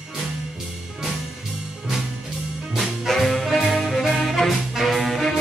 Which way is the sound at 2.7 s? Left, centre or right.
Centre.